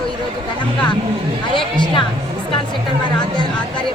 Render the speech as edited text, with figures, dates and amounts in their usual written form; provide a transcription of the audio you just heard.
ఈరోజు ఘనంగా Hare Krishna ISKCON centre వారి ఆధ్వర్యంలో.